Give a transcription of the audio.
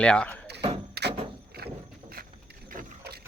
แล้ว